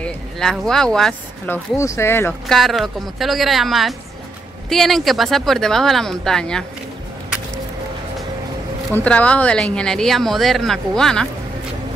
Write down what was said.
Las guaguas, los buses, los carros, como usted lo quiera llamar, tienen que pasar por debajo de la montaña. Un trabajo de la ingeniería moderna cubana.